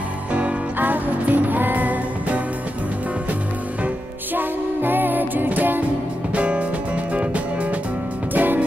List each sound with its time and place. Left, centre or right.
0.3 s music: right
0.7 s music: right
4.4 s music: right
6.3 s music: right
8.4 s music: right